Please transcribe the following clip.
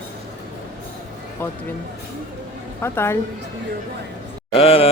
От він. Фаталь.